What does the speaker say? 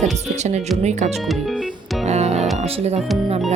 স্যাটিসফ্যাকশানের জন্যই কাজ করি। আসলে তখন আমরা।